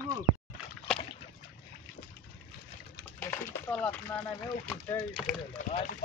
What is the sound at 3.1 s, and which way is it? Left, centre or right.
Speech, centre.